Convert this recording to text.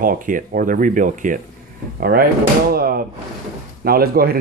Kit or the rebuild kit. All right, well, now let's go ahead and